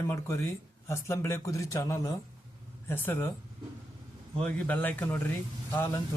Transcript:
ಮಾಡ್ಕೊರಿ. ಅಸ್ಲಂ ಬೆಳೆ ಕುದ್ರಿ ಚಾನಲ್ ಹೆಸರು. ಹೋಗಿ ಬೆಲ್ ಐಕನ್ ನೋಡ್ರಿ, ಆಲ್ ಅಂತ.